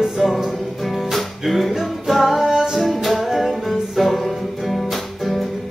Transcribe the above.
ส่ง ด้วยน้ำตาฉันได้มาส่ง